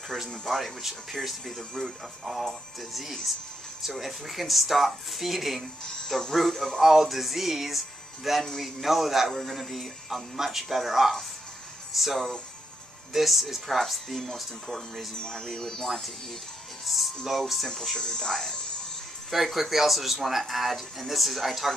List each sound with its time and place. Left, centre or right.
0.5 s speech: centre
2.9 s speech: centre
15.1 s speech: left
15.4 s speech: centre
16.8 s speech: centre
17.9 s speech: centre
19.3 s speech: centre